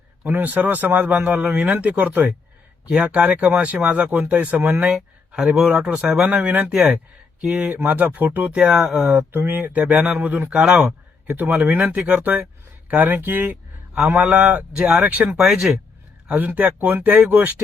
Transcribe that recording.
म्हणून सर्व समाज बांधवांना विनंती करतोय की ह्या कार्यक्रमाशी माझा कोणताही संबंध नाही. हरिभाऊ राठोड साहेबांना विनंती आहे की माझा फोटो तुम्ही त्या बॅनरमधून काढावं, हे तुम्हाला विनंती करतोय. कारण की आम्हाला जे आरक्षण पाहिजे, अजून त्या कोणत्याही गोष्टी.